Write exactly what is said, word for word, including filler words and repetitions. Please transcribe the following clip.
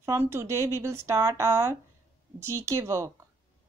From today we will start our G K work.